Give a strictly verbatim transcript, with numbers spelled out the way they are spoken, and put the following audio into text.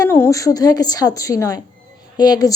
যেন শুধু এক ছাত্রী নয়, এ এক।